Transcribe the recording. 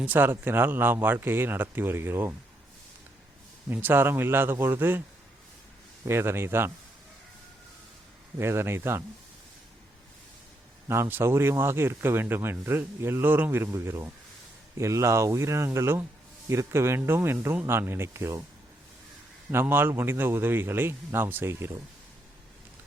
மின்சாரத்தினால் நாம் வாழ்க்கையை நடத்தி வருகிறோம். மின்சாரம் இல்லாத பொழுது வேதனைதான், வேதனைதான். நாம் சௌகரியமாக இருக்க வேண்டும் என்று எல்லோரும் விரும்புகிறோம். எல்லா உயிரினங்களும் இருக்க வேண்டும் என்றும் நான் நினைக்கிறோம். நம்மால் முடிந்த உதவிகளை நாம் செய்கிறோம்.